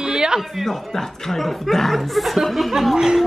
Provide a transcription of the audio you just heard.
It's not that kind of dance.